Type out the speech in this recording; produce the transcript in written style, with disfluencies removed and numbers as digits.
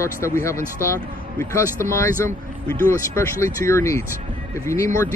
Trucks that we have in stock. We customize them. We do it especially to your needs. If you need more